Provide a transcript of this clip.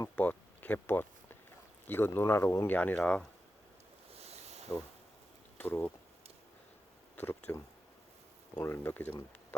뻗, 개뻗 이거 논하러 온 게 아니라 또 두릅 좀 오늘 몇 개 좀.